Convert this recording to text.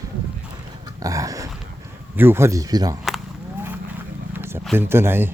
อยู่พอดีพี่น้อง จะเป็นตัวไหน